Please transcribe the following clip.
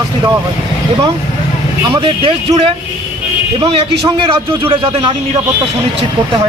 শাস্তি দেওয়া হয় এবং আমাদের দেশ জুড়ে এবং একই সঙ্গে রাজ্য জুড়ে যাতে নারী নিরাপত্তা সুনিশ্চিত করতে হয়।